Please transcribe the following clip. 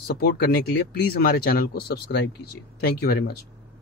Support करने के लिए प्लीज़ हमारे चैनल को सब्सक्राइब कीजिए। Thank you very much.